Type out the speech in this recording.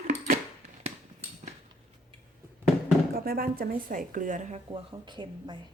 ก็แม่บ้านจะไม่ใส่เกลือนะคะ กลัวเขาเค็มไป